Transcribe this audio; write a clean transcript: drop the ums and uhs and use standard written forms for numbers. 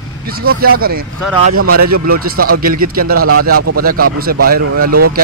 किसी को क्या करें? सर आज हमारे जो बलोचिस्तान और गिलगित के अंदर हालात है, आपको पता है काबू से बाहर हुए हैं। लोग।